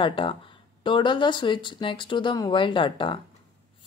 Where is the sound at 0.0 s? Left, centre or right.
Left.